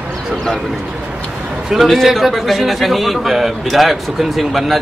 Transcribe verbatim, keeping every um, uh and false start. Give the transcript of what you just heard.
सरकार बनेगी। तो निश्चित तौर पर कहीं ना कहीं विधायक सुखेंद्र सिंह बन्ना।